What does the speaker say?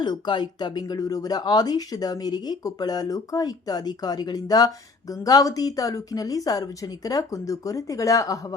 ಲೋಕಾಯುಕ್ತ ಬೆಂಗಳೂರು ಅವರ ಆದೇಶದ ಮೇರೆಗೆ ಕೊಪ್ಪಳ ಲೋಕಾಯುಕ್ತ ಅಧಿಕಾರಿಗಳಿಂದ ಗಂಗಾವತಿ ತಾಲೂಕಿನಲ್ಲಿ ಸಾರ್ವಜನಿಕರ ಕುಂದುಕೊರತೆಗಳ ಅಹವಾಲು.